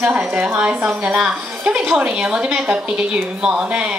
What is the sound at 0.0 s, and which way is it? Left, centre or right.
A woman's voice, right.